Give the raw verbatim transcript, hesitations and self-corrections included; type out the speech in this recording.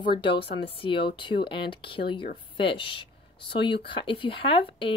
Overdose on the C O two and kill your fish. So you, if you have a